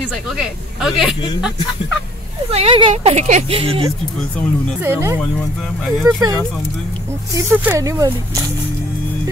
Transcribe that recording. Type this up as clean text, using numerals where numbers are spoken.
He's like, okay. He's like, okay. These people, some lunatic money one time. I get three or something. You prepare the money.